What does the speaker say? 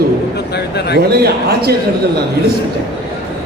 ಹೊಳೆಯ ಆಚೆ ದಡದಲ್ಲಿ ನಾನು ಇಳಿಸ್ಬಿಟ್ಟೆ.